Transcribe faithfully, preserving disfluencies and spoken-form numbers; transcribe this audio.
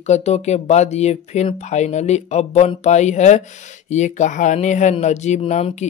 दिक्कतों के बाद ये फिल्म फाइनली अब बन पाई है। ये कहानी है नजीब नाम की।